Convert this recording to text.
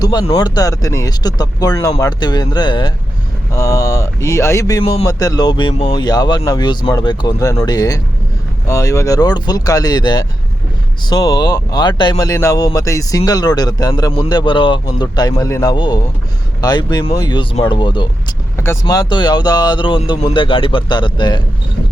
ತುಂಬ ನೋಡ್ತಾ ಇರ್ತೀನಿ, ಎಷ್ಟು ತಪ್ಪುಗಳು ನಾವು ಮಾಡ್ತೀವಿ ಅಂದರೆ, ಈ ಹೈ ಬೀಮು ಮತ್ತು ಲೋ ಬೀಮು ಯಾವಾಗ ನಾವು ಯೂಸ್ ಮಾಡಬೇಕು ಅಂದರೆ, ನೋಡಿ, ಇವಾಗ ರೋಡ್ ಫುಲ್ ಖಾಲಿ ಇದೆ. ಸೊ ಆ ಟೈಮಲ್ಲಿ ನಾವು ಮತ್ತು ಈ ಸಿಂಗಲ್ ರೋಡ್ ಇರುತ್ತೆ, ಅಂದರೆ ಮುಂದೆ ಬರೋ ಒಂದು ಟೈಮಲ್ಲಿ ನಾವು high beam use ಮಾಡ್ಬೋದು. ಅಕಸ್ಮಾತು ಯಾವುದಾದ್ರೂ ಒಂದು ಮುಂದೆ ಗಾಡಿ ಬರ್ತಾ ಇರುತ್ತೆ.